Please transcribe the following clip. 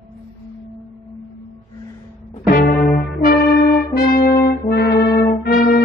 (no speech)